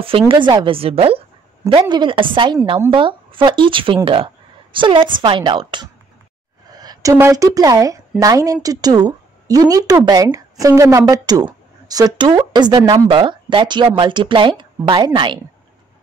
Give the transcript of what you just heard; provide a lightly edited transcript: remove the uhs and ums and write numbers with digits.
Fingers are visible, then we will assign number for each finger. So let's find out. To multiply 9 into 2, you need to bend finger number 2. So 2 is the number that you are multiplying by 9.